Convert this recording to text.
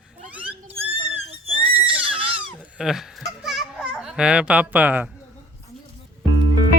হ্যাঁ পাপা।